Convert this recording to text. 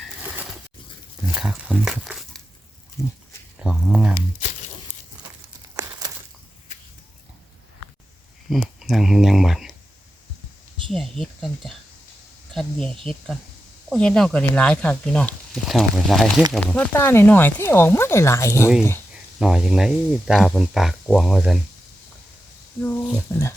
เป็นคักฝนครับ ดอกงาม นั่งยังบัด เขี่ยเฮ็ดกันจ้ะ คัดแยกเฮ็ดกัน โอ้ เฮ็ดเอาก็ได้หลายคักพี่น้อง เฮ็ดเอาก็หลายเด้อครับผม ว่าตาหน่อยๆ ที่ออกมาได้หลาย โอ้ย หน่อยจังได๋ ตาเพิ่นปากกว้างว่าซั่น อยู่นั่นน่ะ